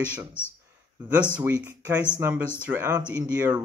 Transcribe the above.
This week, case numbers throughout India